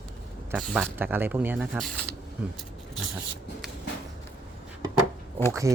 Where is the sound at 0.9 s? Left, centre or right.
Centre.